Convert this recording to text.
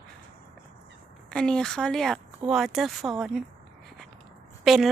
อันนี้เขาเรียก waterfront เป็น